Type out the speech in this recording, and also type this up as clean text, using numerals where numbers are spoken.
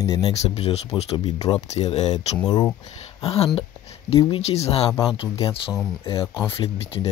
The next episode is supposed to be dropped here tomorrow, and the witches are about to get some conflict between.